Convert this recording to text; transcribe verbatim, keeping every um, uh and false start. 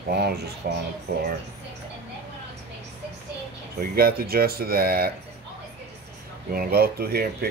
Phone's just falling apart. So you got the gist of that. You wanna go through here and pick.